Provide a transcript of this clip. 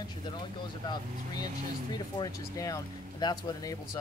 That only goes about 3 inches, 3 to 4 inches down, and that's what enables